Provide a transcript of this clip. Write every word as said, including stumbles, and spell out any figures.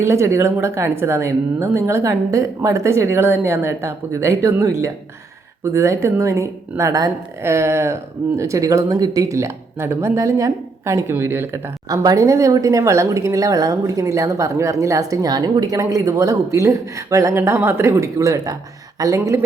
ഉള്ള ചെടികളും കൂടെ കാണിച്ചതാണ്. എന്നും നിങ്ങൾ കണ്ട് മടുത്ത ചെടികൾ തന്നെയാണ് കേട്ടോ, പുതിയതായിട്ടൊന്നുമില്ല. പുതിയതായിട്ടൊന്നും ഇനി നടാൻ ചെടികളൊന്നും കിട്ടിയിട്ടില്ല. നടുമ്പോൾ എന്തായാലും ഞാൻ കാണിക്കും വീഡിയോയിൽ കേട്ടോ. അമ്പാടീനെ ദേവൂട്ടിനെ വെള്ളം കുടിക്കുന്നില്ല വെള്ളം കുടിക്കുന്നില്ല എന്ന് പറഞ്ഞ് പറഞ്ഞ് ലാസ്റ്റ് ഞാനും കുടിക്കണമെങ്കിൽ ഇതുപോലെ കുപ്പിയിൽ വെള്ളം കണ്ടാൽ മാത്രമേ കുടിക്കുള്ളൂ കേട്ടോ. അല്ലെങ്കിൽ.